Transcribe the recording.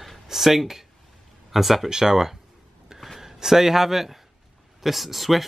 Sink and separate shower. So there you have it. This Swift.